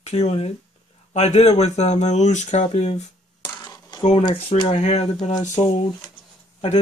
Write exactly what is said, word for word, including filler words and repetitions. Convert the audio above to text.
Peeling it. I did it with uh, my loose copy of Golden Axe three I had, but I sold. I did.